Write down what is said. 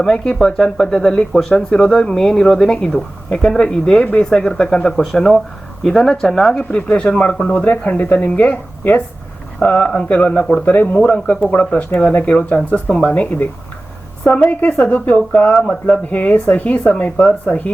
ಸಮಯ ಕಿ ಪಹಚಾನ್ ಪದ್ಯದಲ್ಲಿ ಕ್ವಶನ್ಸ್ ಇರೋದು ಮೇನ್ ಇರೋದೇನೆ ಇದು. ಯಾಕೆಂದರೆ ಇದೇ ಬೇಸ್ ಆಗಿರ್ತಕ್ಕಂಥ ಕ್ವಶನು. ಇದನ್ನು ಚೆನ್ನಾಗಿ ಪ್ರಿಪ್ರೇಷನ್ ಮಾಡ್ಕೊಂಡು ಹೋದರೆ ಖಂಡಿತ ನಿಮಗೆ ಅಂಕಗಳನ್ನು ಕೊಡ್ತಾರೆ. 3 ಅಂಕಕ್ಕೂ ಕೂಡ ಪ್ರಶ್ನೆಗಳನ್ನು ಕೇಳೋ ಚಾನ್ಸಸ್ ತುಂಬಾ ಇದೆ. समय के सदुपयोग का मतलब है सही समय पर सही।